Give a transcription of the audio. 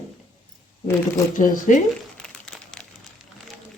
వీటికి వచ్చేసి.